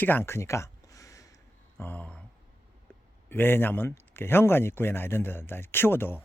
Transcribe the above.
키가 안 크니까 왜냐면 현관 입구에나 이런 데다 키워도.